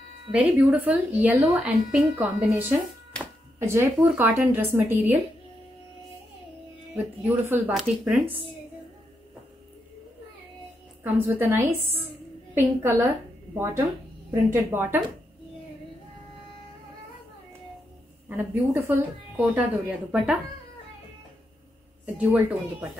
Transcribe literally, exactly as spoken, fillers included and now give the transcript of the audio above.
Very beautiful yellow and pink combination, a Jaipur cotton dress material with beautiful batik prints. Comes with a nice pink color bottom, printed bottom, and a beautiful Kota Doria dupatta, a dual tone dupatta.